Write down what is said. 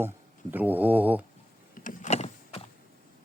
Другого.